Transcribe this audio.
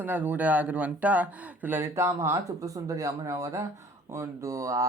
ರೂಢ ಆಗಿರುವಂಥ ಶ್ರೀ ಲಲಿತಾ ಮಹಾತ್ರಿಪುರ ಸುಂದರಿ ಅಮ್ಮನವರ ಒಂದು.